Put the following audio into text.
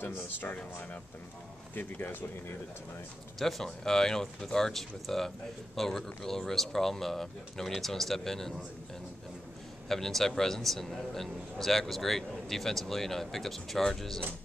In the starting lineup and gave you guys what you needed tonight. Definitely. With Arch, with a little wrist problem, we need someone to step in and have an inside presence, and Zach was great defensively, and I picked up some charges and.